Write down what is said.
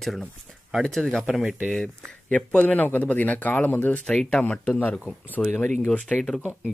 அடிச்சிடணும். அடித்ததுக்கு அப்புறமேட்டு எப்போதுமே நமக்கு வந்து பார்த்திங்கன்னா காலம் வந்து ஸ்ட்ரைட்டாக மட்டும்தான் இருக்கும். ஸோ இது மாதிரி இங்கே ஒரு ஸ்ட்ரைட் இருக்கும், இங்கே.